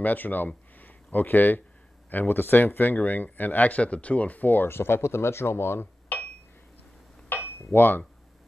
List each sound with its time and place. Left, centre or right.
0.0 s speech: left
4.6 s speech: left
6.1 s a sound: left
7.5 s speech: left